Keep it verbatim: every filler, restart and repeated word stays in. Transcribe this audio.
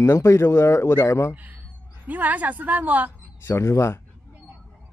你能背着我点我点吗？你晚上想吃饭不？想吃饭。